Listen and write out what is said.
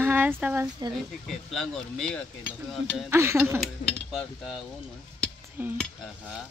Ajá, esta va a ser. Ahí sí que plan hormiga, que lo fuimos a hacer entre todos, un par cada uno, ¿eh? Sí. Ajá.